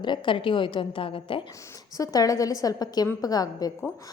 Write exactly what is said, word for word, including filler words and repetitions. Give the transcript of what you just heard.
ಕರಟಿ ಹೋಯಿತು ಅಂತ ಆಗುತ್ತೆ. ಸೊ ತಳದಲ್ಲಿ ಸ್ವಲ್ಪ ಕೆಂಪಗಾಗಬೇಕು.